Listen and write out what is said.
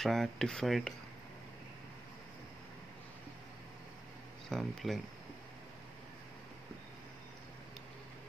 Stratified sampling.